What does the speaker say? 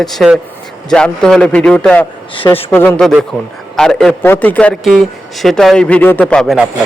জানতে হলে ভিডিওটা শেষ পর্যন্ত দেখুন, আর এর প্রতিকার কি সেটাও এই ভিডিওতে পাবেন আপনারা।